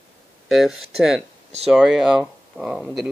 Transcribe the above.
F10. Sorry, I'm gonna.